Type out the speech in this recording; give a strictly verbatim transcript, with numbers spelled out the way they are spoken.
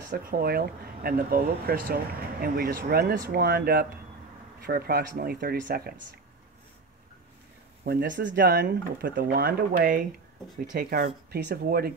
The coil and the Vogel crystal, and we just run this wand up for approximately thirty seconds. When this is done, we'll put the wand away. We take our piece of wood.